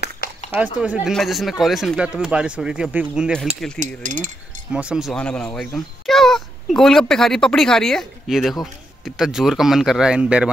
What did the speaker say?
आज तो वैसे दिन में जैसे मैं कॉलेज से निकला तभी बारिश हो रही थी, अभी बूंदें हल्की हल्की गिर रही हैं, मौसम सुहाना बना हुआ है एकदम। क्या हुआ, गोलगप्पे खा रही है, पपड़ी खा रही है। ये देखो कितना जोर का मन कर रहा है इन बैरबान।